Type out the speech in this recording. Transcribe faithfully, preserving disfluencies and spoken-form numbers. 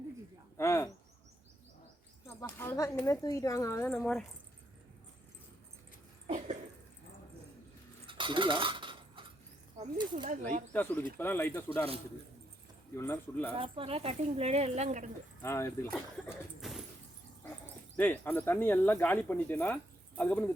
ஆ. அப்பா, அவ்வளோதான். இனிமேல் தூக்கிட்டு வாங்க, அவ்வளோதான் நம்மோட. சுடலாம். கம்பி சுடாது. லைட்டாக சுடுது. இப்போதான் லைட்டாக சுட ஆரம்பிச்சது. இவ்வளோ நேரம் சுடல. அப்புறம் கட்டிங் பிளேடு எல்லாம் கிடக்குது. ஆ, எடுத்துக்கலாம். டேய், அந்த தண்ணி எல்லாம் காலி பண்ணிட்டேன்னா அதுக்கப்புறம் இந்த.